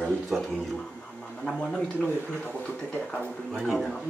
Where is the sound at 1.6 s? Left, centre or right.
Centre.